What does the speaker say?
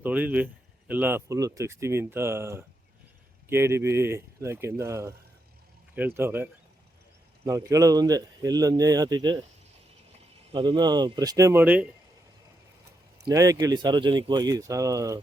ತೊಳೆದ್ವಿ, ಎಲ್ಲ ಫುಲ್ಲು ತೆಗಿಸ್ತೀವಿ ಅಂತ KIADB ಇಲಾಖೆಯಿಂದ ಹೇಳ್ತವ್ರೆ. ನಾವು ಕೇಳೋದು ಒಂದೇ, ಎಲ್ಲಿ ಅನ್ಯಾಯ ಆಗ್ತೈತೆ ಅದನ್ನು ಪ್ರಶ್ನೆ ಮಾಡಿ ನ್ಯಾಯ ಕೇಳಿ ಸಾರ್ವಜನಿಕವಾಗಿ.